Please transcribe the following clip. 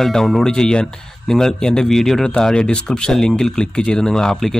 Download ചെയ്യാൻ നിങ്ങൾ എന്റെ വീഡിയോയുടെ താഴെ ഡിസ്ക്രിപ്ഷൻ ലിങ്കിൽ ക്ലിക്ക് ചെയ്ത് നിങ്ങൾ ആപ്ലിക്കേഷൻ.